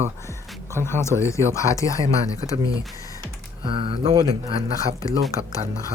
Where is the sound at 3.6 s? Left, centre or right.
Right.